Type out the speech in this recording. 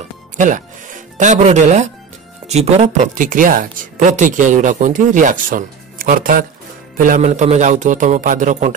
ହେଲା। ତାପରେ ହେଲା ଜୀବର ପ୍ରତିକ୍ରିୟା ଅଛି। ପ୍ରତିକ୍ରିୟା ଯୋଉଟା କୁହନ୍ତି ରିଆକ୍ସନ। ଅର୍ଥାତ୍ ପିଲାମାନେ, ତମେ ଯାଉଥିବ, ତମ ପାଦର କଣ୍ଟା।